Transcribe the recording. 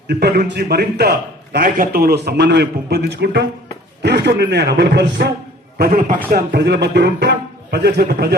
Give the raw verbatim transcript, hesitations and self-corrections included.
ఇప్పటి నుంచి మరింత నాయకత్వంలో సమన్వయం పెంపొందించుకుంటూ, తీసుకున్న నిర్ణయాన్ని అమలు పరుస్తూ, ప్రజల పక్షాన్ని ప్రజల మధ్య ఉంటూ, ప్రజల చేత ప్రజా.